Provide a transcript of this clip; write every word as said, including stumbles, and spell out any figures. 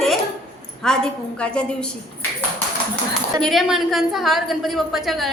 हळदी कुंकाच्या दिवशी. हिरे माणकांचा हार गणपती बाप्पाच्या.